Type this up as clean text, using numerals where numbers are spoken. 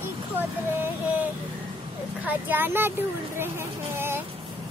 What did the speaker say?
खोद रहे हैं, खजाना ढूंढ रहे हैं।